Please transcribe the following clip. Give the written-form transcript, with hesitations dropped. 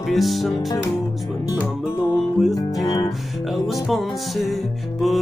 Some tubes when I'm alone with you. I was born sick, but